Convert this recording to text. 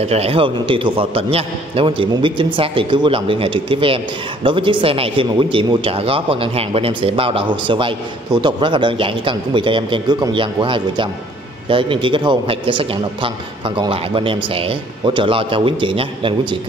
Rẻ hơn nhưng tùy thuộc vào tỉnh nha. Nếu anh chị muốn biết chính xác thì cứ vui lòng liên hệ trực tiếp với em. Đối với chiếc xe này, khi mà quý anh chị mua trả góp qua ngân hàng, bên em sẽ bao đậu hồ sơ vay. Thủ tục rất là đơn giản, chỉ cần chuẩn bị cho em căn cước công dân của hai vợ chồng, giấy đăng ký kết hôn hoặc giấy xác nhận độc thân. Phần còn lại bên em sẽ hỗ trợ lo cho quý anh chị nhé. Nên quý anh chị cứ